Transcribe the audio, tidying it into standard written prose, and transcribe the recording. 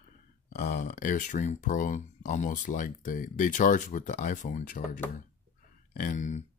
Airstream Pro, almost like they charge with the iPhone charger, and